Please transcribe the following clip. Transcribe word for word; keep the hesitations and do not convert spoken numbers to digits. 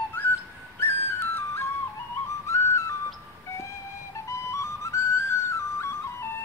(no speech)